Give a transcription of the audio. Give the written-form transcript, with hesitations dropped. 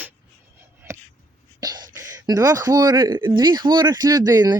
Дві хворих людини.